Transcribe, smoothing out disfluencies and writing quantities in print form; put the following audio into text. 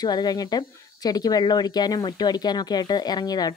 അത് കഴിഞ്ഞിട്ട് ചെടിക്ക് വെള്ളം ഒഴിക്കാനും മുറ്റം അടിക്കാനും ഒക്കെ ആയിട്ട് ഇറങ്ങിയതാണ്.